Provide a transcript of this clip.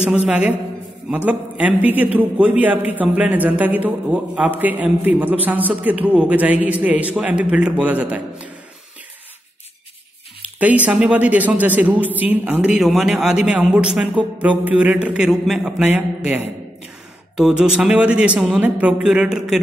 समझ में आ गया? मतलब एमपी के थ्रू कोई भी आपकी कंप्लेन है जनता की तो वो आपके एमपी मतलब सांसद के थ्रू होकर जाएगी, इसलिए इसको एमपी फिल्टर बोला जाता है। कई साम्यवादी देशों जैसे रूस, चीन, हंगरी, रोमानिया आदि में ऑम्बुड्समैन को प्रोक्यूरेटर के रूप में अपनाया गया है। तो जो साम्यवादी देश है उन्होंने प्रोक्यूरेटर के